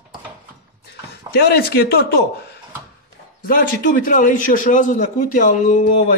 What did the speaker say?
Teoretski je to to. Znači, tu bi trebala ići još razvozna kutija, ali